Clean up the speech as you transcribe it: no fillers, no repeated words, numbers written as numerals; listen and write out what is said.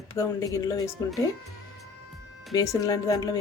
ఉండే గిన్నెలో వేసుకుంటే, బేసిన్ లాంటి దాంట్లో.